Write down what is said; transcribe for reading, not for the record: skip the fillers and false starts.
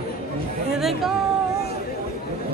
Here they go.